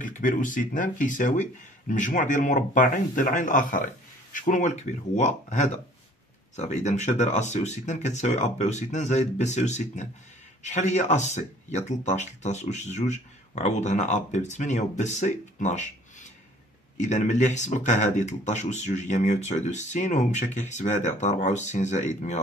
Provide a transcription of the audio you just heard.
الكبير أس 2 كيساوي المجموع ديال المربعين الضلعين الآخرين. شكون هو الكبير؟ هو هذا. صافي، إذا مشى دار AC أس 2 كتساوي AB أس 2 زائد BC أس 2. شحال هي AC؟ هي 13، 13 أس 2، وعوض هنا AB ب 8 و BC ب 12. إذا ملي حسب لقى هذه 13 أس 2 هي 169، ومشى كيحسب هذه عطا 64 زائد.